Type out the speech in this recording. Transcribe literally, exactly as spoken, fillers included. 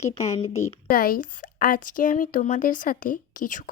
And Deep. Guys, আজকে আমি তোমাদের সাথে কিছু।